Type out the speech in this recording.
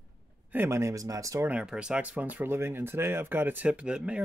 Hey, my name is Matt Stohrer and I repair saxophones for a living, and today I've got a tip that may or